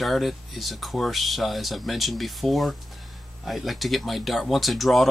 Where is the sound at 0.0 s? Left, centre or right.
Centre.